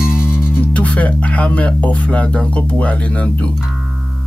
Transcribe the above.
M tou fè hammer off ladan ankò pou ale nan do.